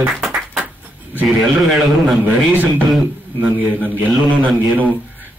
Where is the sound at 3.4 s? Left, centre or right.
Right.